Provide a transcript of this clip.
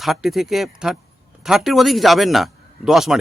30 থেকে 30-র অধিক যাবেন না, 10 মাটি।